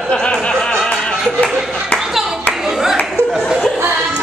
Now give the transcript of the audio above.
I'm going with you.